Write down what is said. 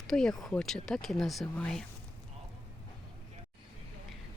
Хто як хоче, так і називає.